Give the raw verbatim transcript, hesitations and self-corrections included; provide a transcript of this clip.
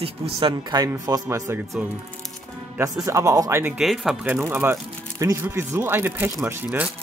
Boostern keinen Forstmeister gezogen. Das ist aber auch eine Geldverbrennung, aber bin ich wirklich so eine Pechmaschine?